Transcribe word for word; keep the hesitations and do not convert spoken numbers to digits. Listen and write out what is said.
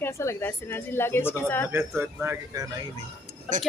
कैसा लग रहा है सिन्हा जी लगेज के साथ? लगेज तो इतना है कि कहना ही नहीं। अब क्या।